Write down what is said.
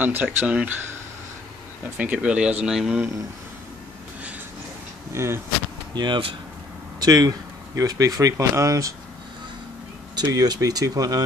Antexone. I don't think it really has a name. Yeah, you have two USB 3.0s, two USB 2.0s,